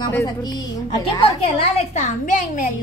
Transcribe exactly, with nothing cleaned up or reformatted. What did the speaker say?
Vamos aquí un Aquí porque el Alex también me ayudó.